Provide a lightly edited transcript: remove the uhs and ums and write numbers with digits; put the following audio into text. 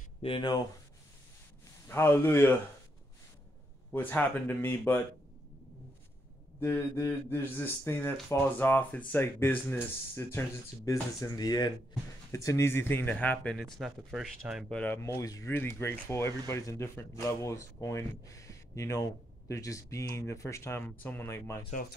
You know, hallelujah, what's happened to me, but there's this thing that falls off. It's like business. It turns into business in the end. It's an easy thing to happen. It's not the first time, but I'm always really grateful. Everybody's in different levels going, you know, they're just being the first time someone like myself.